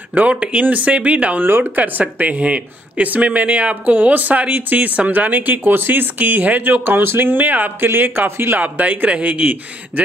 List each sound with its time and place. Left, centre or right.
0.1 s speech: right
1.4 s speech: right
8.5 s speech: right